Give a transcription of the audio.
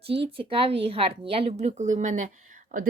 Ті цікаві і гарні. Я люблю, коли в мене